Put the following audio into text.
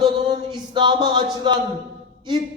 Anadolu'nun İslam'a açılan ilk